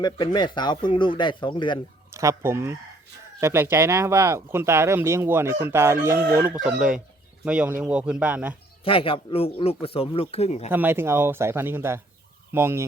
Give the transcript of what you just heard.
เป็นแม่สาวเพิ่งลูกได้2 เดือน ครับผม แต่แปลกใจนะว่าคุณตาเริ่มเลี้ยงวัวเนี่ยคุณตาเลี้ยงวัวลูกผสมเลย ไม่ยอมเลี้ยงวัวพื้นบ้านนะ ใช่ครับ ลูกผสมลูกครึ่งครับ ทำไมถึงเอาสายพันธุ์นี้คุณตา มองยัง